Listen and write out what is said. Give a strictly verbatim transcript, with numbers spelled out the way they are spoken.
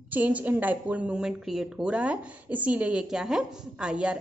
Change in dipole moment create हो रहा है, इसीलिए ये क्या है, I R.